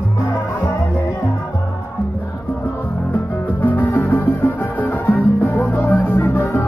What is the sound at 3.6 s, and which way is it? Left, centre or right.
Music, left.